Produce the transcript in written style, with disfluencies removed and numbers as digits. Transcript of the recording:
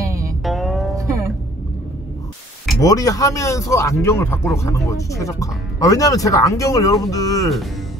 머리 하면서 안경을 바꾸러 가는 거지, 최적화. 아, 왜냐면 제가 안경을 여러분들.